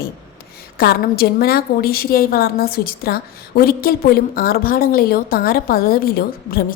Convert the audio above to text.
കാരണം ജന്മനാ കോടീശ്വരിയായി വളർന്ന സുചിത്ര ഒരിക്കൽ പോലും ആർഭാടങ്ങളിലോ താരപദവിയിലോ.